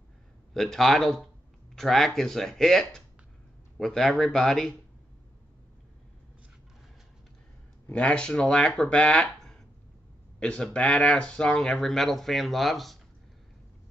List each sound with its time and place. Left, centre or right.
0.6 s speech: centre
7.9 s speech: centre